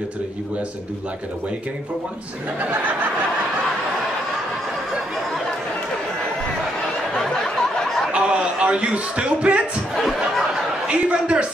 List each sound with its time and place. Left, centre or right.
7.2 s a sound: centre
8.1 s a man's voice: centre
10.9 s a man's voice: right